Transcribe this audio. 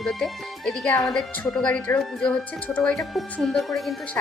এদিকে আমাদের ছোট গাড়িটারও পুজো হচ্ছে। ছোট গাড়িটা খুব সুন্দর করে কিন্তু।